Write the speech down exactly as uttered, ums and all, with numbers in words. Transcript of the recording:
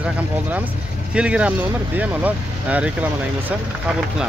Raqam qoldiramiz. Telegram nomer, bemalol reklamalang bo'lsa qabul qilamiz.